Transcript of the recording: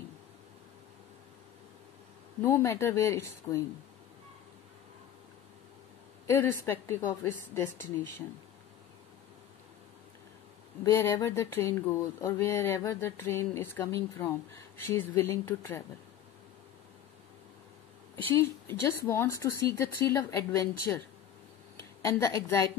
No matter where it's going, irrespective of its destination. Wherever the train goes or wherever the train is coming from, she is willing to travel. She just wants to seek the thrill of adventure and the excitement.